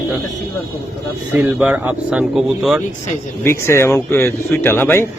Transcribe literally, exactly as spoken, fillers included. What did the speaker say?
Silver কবুতর। Silver আফসান কবুতর। Big সাইজের। বিগ সাইজ এবং সুইটাল না ভাই?